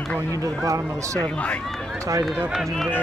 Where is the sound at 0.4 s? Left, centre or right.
Right.